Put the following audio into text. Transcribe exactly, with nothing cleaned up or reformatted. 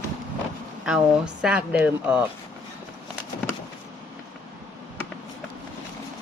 เอาซากเดิมออก